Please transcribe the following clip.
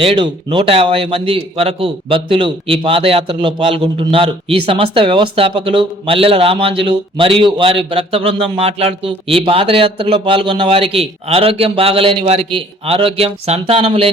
నేడు 150 మంది వరకు భక్తులు ఈ పాదయాత్రలో పాల్గొంటున్నారు. ఈ సంస్థ వ్యవస్థాపకులు మల్లెల రామాంజులు మరియు వారి భక్త బృందం మాట్లాడుతూ ఈ పాదయాత్రలో పాల్గొన్న వారికి ఆరోగ్యం బాగలేని వారికి ఆరోగ్యం, సంతానం లేని